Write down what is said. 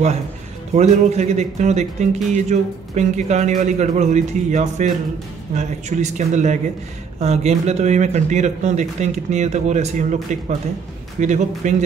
हुआ है। थोड़ी देर और खेल के देखते हैं और देखते हैं कि ये जो पिंग के कारण ये वाली गड़बड़ हो रही थी या फिर एक्चुअली इसके अंदर लैग है। गेम प्ले तो यही मैं कंटिन्यू रखता हूँ, देखते हैं कितनी देर तक और ऐसे ही हम लोग टिक पाते हैं। क्योंकि देखो पिंग।